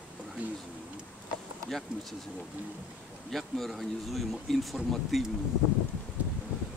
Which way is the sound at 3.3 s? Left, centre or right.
Centre.